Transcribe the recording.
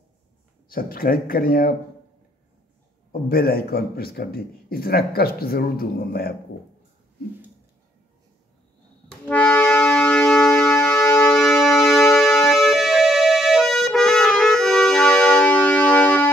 Subscribe करें आप और bell icon press कर दें। इतना कष्ट ज़रूर दूंगा मैं आपको।